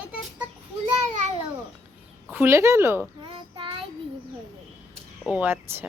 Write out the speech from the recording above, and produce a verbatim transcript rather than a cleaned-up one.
এটা তো খুলে গেল। খুলে গেল? হ্যাঁ, তাই দিয়ে হয়ে গেল। ও আচ্ছা।